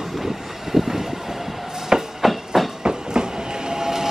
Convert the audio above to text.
(no speech)